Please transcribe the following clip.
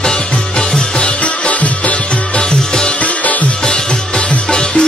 (no speech)